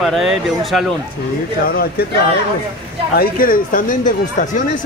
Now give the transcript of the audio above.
Paredes de un salón. Sí, claro, hay que traerlos. Ahí que están en degustaciones.